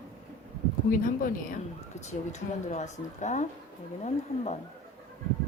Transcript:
거긴 한 번이에요? 그치. 여기 두 번 들어갔으니까 여기는 한 번.